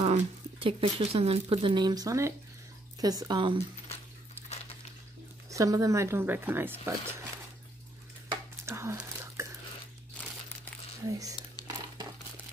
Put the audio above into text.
Take pictures and then put the names on it, because some of them I don't recognize, but oh, look, nice.